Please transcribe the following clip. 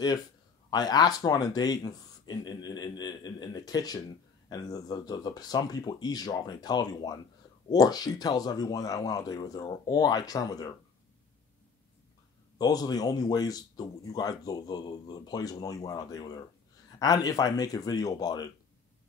If I ask her on a date in the kitchen and some people eavesdrop and they tell everyone, or she tells everyone that I went on a date with her, or I trend with her. Those are the only ways you guys, the employees will know you went on a date with her. And if I make a video about it.